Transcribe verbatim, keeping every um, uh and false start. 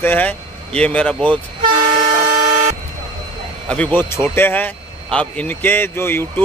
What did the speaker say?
हैं। ये मेरा बहुत अभी बहुत छोटे हैं। आप इनके जो यूट्यूब।